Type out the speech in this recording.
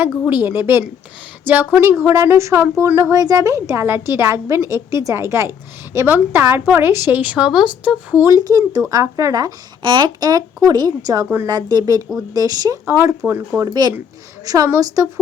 ঘুরিয়ে নেবেন। যখনই ঘোরানো সম্পূর্ণ হয়ে যাবে, ডালাটি রাখবেন একটি জায়গায় এবং তারপরে সেই সমস্ত ফুল কিন্তু আপনারা এক এক করে জগন্নাথ দেবের উদ্দেশ্যে অর্পণ করবেন। সমস্ত।